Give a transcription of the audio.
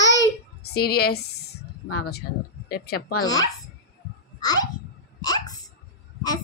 Serious, బాగా చదువు, రేపు చెప్పాలి. S I X.